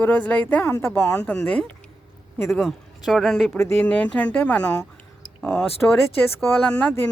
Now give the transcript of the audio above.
రోజులైతే అంత బాగుంటుంది. ఇదిగో చూడండి, ఇప్పుడు దీన్ని ఏంటంటే మనం స్టోరేజ్ చేసుకోవాలన్నా దీన్ని.